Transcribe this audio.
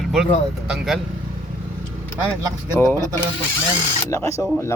Bolt, Bro, ito. Tanggal. Ay, lakas ganda Oo. pala talaga ng tools na yan. Lakas oh.